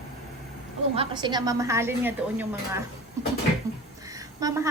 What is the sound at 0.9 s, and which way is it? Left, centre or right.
A woman's voice, centre.